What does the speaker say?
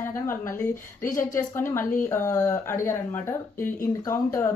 కానీ వాళ్ళు మళ్ళీ రీచెక్ చేసుకొని మళ్ళీ అడిగారనమాట. In count.